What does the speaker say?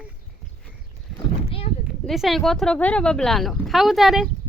દિશાઈ કોથરો ભર્યો બબલાનો. ખાવું તારે?